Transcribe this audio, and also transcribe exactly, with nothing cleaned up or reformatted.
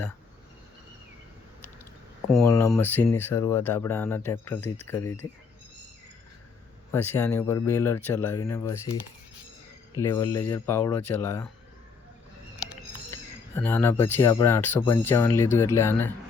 કુંવળના મશીનની શરૂઆત આપણે આના ટ્રેક્ટરથી જ કરી હતી. પછી આની ઉપર બેલર ચલાવીને પછી લેવલ લેજર પાવડો ચલાવ્યો અને આના પછી આપણે આઠસો પંચાવન લીધું એટલે આને.